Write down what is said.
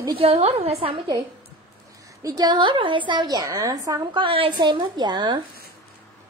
Đi chơi hết rồi hay sao mấy chị? Đi chơi hết rồi hay sao dạ? Sao không có ai xem hết dạ?